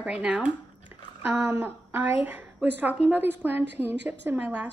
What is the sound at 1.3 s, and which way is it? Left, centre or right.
A woman's voice, right.